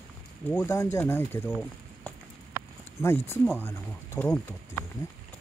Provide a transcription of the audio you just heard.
横断じゃないけど、まあいつもトロントっていうね。